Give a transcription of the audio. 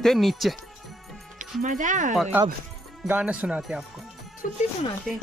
नीचे मजा। और अब गाना सुनाते हैं आपको, छुट्टी सुनाते।